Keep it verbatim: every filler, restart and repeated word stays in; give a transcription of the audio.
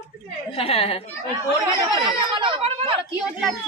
হ্যাঁ, কি।